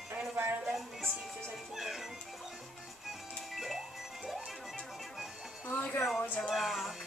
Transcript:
I'm gonna ride on them and see if there's anything down here. Oh, I got always a rock.